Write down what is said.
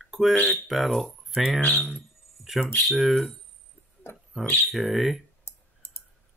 Quick battle. Fan, jumpsuit. Okay.